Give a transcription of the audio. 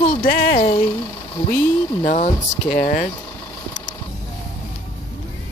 Day. We not scared.